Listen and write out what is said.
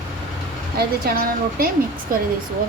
આ રીતે ચણાના લોટને મિક્સ કરી દઈશું.